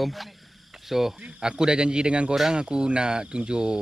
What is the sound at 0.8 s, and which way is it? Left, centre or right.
Speech, centre.